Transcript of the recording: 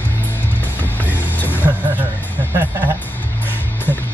Prepare to launch.